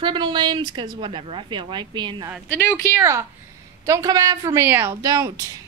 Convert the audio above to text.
Criminal names, because whatever, I feel like being the new Kira. Don't come after me, L. Don't.